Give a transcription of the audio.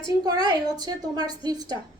Matching করা। এই হচ্ছে তোমার স্লিভটা।